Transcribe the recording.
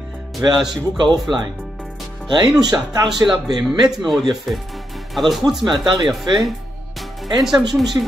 והשיווק ה offline. ראינו שהאתר שלה באמת מאוד יפה, אבל חוץ מאתר יפה, אין שם שום שיווק.